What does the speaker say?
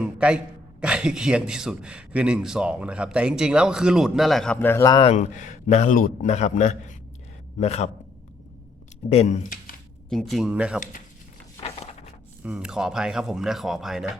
ใกล้ใกล้เคียงที่สุดคือ 1 2 นะครับ แต่จริงๆแล้วก็คือหลุดนั่นแหละครับนะล่างนะหลุดนะครับนะ นะครับ เด่น จริงๆนะครับ ขออภัยครับผมนะขออภัยนะ